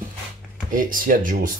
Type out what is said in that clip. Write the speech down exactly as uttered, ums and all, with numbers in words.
e si aggiusta.